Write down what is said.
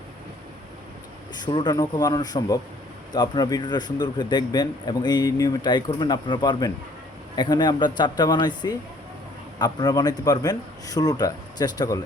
16টা নৌকা বানানো সম্ভব। তো আপনারা ভিডিওটা সুন্দর করে দেখবেন এবং এই নিয়মে ট্রাই করবেন, আপনারা পারবেন। এখানে আমরা 4টা বানাইছি, আপনারা বানাইতে পারবেন 16টা চেষ্টা করলে।